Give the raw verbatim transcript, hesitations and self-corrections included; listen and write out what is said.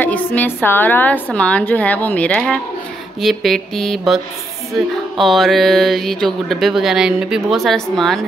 इसमें सारा सामान जो है वो मेरा है। ये पेटी, बक्स और ये जो डब्बे वगैरह, इनमें भी बहुत सारा सामान।